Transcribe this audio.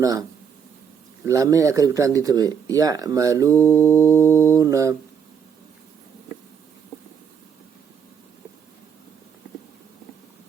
লামে এক আলিফ টান দিতে হবে, ইয়ামালুনা।